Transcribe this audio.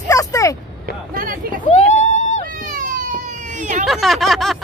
আস্তে। না না, ঠিক আছে।